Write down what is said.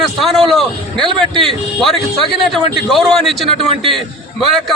స్థానంలో నిలబెట్టి వారికి తగినటువంటి గౌరవాన్ని ఇచ్చినటువంటి మా యొక్క.